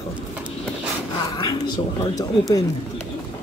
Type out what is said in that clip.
Ah, so hard to open.